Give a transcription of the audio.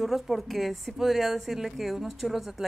Churros, porque sí podría decirle que unos churros de